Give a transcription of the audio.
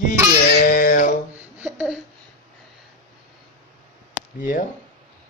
Biel. Biel?